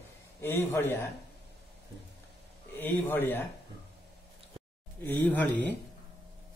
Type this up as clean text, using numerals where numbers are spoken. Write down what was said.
ଏଇଭଳିଆ, ଏଇଭଳିଆ, ଏଇଭଳି।